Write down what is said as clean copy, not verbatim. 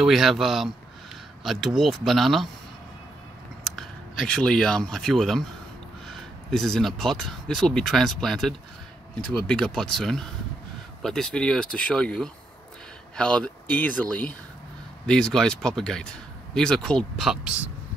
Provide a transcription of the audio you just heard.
We have a dwarf banana, actually a few of them. This is in a pot. This will be transplanted into a bigger pot soon. But this video is to show you how easily these guys propagate. These are called pups.